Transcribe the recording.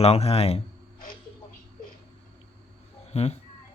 ร้องไห้ หึ